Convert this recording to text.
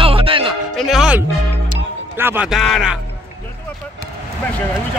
Tenga, el mejor. La patana.